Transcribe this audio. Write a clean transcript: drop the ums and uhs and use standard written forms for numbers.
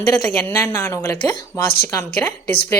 மந்திரத்தை என்னன்னு நான் உங்களுக்கு வாசிச்சு காமிக்கிறேன். டிஸ்பிளே.